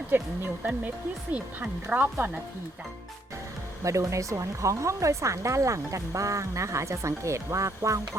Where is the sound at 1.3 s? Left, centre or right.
Right.